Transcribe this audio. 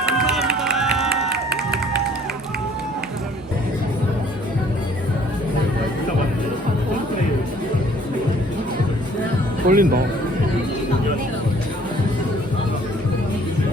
떨린다.